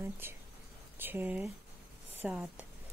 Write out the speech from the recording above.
5 6 7।